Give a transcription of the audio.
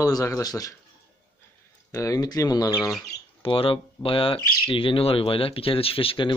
Alırız arkadaşlar. Ümitliyim onlardan ama. Bu ara bayağı ilgileniyorlar yuvayla. Bir kere de çiftleştiklerini.